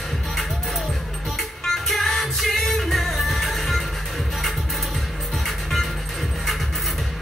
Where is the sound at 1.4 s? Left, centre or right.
Centre.